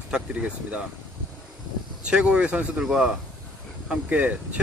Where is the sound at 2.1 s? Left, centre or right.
Centre.